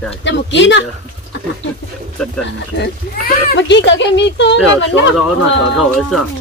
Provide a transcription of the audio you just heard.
Cho một ký nữa. Một ký cả cái mi tô mà nó. Nó.